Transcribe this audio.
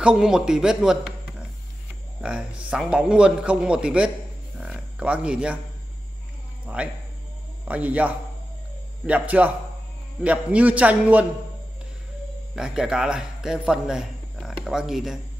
Không có một tì vết luôn. Đây, sáng bóng luôn, không có một tì vết. Đấy, các bác nhìn nhá. Đấy, các bác nhìn chưa? Đẹp chưa? Đẹp như tranh luôn. Đây, kể cả này, cái phần này. Đấy, các bác nhìn đây.